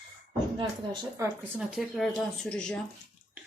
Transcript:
Şimdi arkadaşlar arkasına tekrardan süreceğim.